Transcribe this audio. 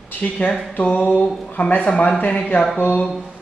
ठीक है, तो हम ऐसा मानते हैं कि आपको।